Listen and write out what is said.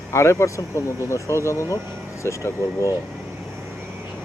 2.5% প্রণোদনা সহ জানানোর চেষ্টা করব।